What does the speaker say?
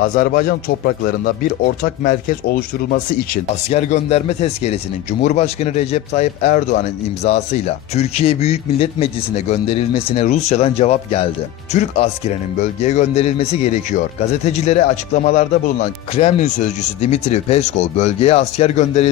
Azerbaycan topraklarında bir ortak merkez oluşturulması için asker gönderme tezkeresinin Cumhurbaşkanı Recep Tayyip Erdoğan'ın imzasıyla Türkiye Büyük Millet Meclisi'ne gönderilmesine Rusya'dan cevap geldi. Türk askerinin bölgeye gönderilmesi gerekiyor. Gazetecilere açıklamalarda bulunan Kremlin sözcüsü Dimitri Peskov bölgeye asker gönderilmesi